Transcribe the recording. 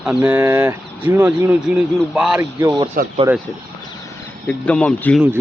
અને ઝીણો ઝીણું ઝીણું ઝીણું બારીક જેવો વરસાદ પડે છે, એકદમ આમ ઝીણું.